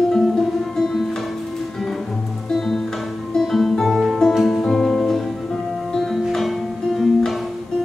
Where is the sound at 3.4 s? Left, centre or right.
Centre.